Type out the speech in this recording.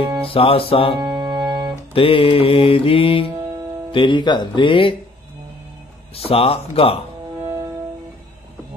सा सा तेरी, तेरी का रे सा गा।